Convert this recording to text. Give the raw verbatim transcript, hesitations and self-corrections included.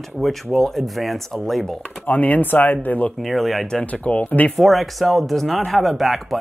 Which will advance a label. On the inside, they look nearly identical. The four X L does not have a back button.